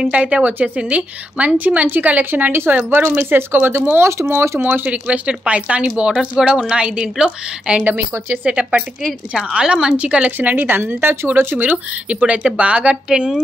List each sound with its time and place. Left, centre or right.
0.0 s a woman's voice: right
1.6 s speech: right
2.9 s speech: right
5.3 s a woman's voice: right
10.3 s speech: right
12.2 s a woman's voice: right